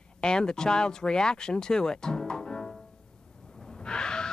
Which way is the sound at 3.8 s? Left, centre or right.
Left.